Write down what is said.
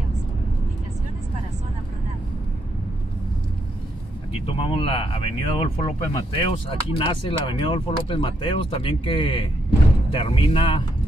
Indicaciones para zona Pronaf. Aquí tomamos la avenida Adolfo López Mateos. Aquí nace la avenida Adolfo López Mateos, también que termina